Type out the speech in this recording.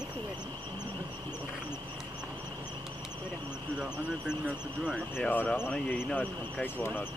Gehoor nie. Maar toe daar ander ding nou verdwyn. Ja, daar ander hyena het gaan kyk waarna.